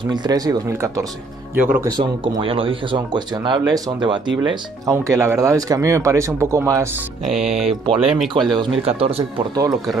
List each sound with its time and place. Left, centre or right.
0.1 s speech: centre
1.9 s speech: centre
7.2 s music: centre
7.6 s speech: right